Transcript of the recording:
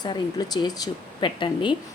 ఇంట్లో చేసి పెట్టండి.